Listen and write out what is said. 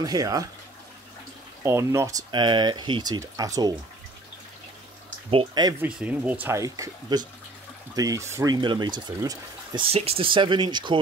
Here are not heated at all, but everything will take the 3mm food. The 6 to 7 inch.